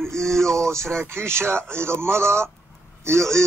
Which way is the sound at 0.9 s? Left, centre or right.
Right.